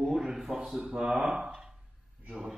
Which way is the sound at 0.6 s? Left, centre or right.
Right.